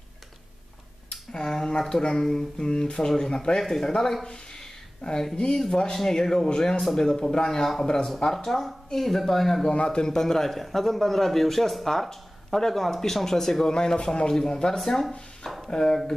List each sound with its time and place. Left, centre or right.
1.3 s a man's voice: centre
5.3 s a man's voice: centre
9.8 s a man's voice: left
14.8 s a man's voice: centre